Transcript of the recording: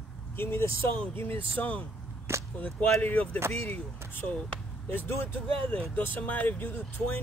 Give me the song, give me the song for the quality of the video. So let's do it together. Doesn't matter if you do 20.